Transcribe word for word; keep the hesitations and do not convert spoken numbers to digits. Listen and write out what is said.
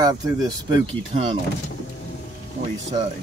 Drive through this spooky tunnel. What do you say?